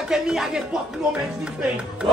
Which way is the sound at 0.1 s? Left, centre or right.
Centre.